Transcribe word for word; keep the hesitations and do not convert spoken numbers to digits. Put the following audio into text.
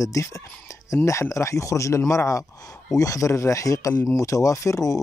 الدفء. النحل راح يخرج للمرعى ويحضر الرحيق المتوافر.